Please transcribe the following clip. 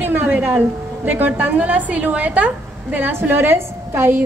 Primaveral, recortando la silueta de las flores caídas.